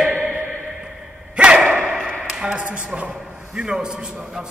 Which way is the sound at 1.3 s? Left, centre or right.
Centre.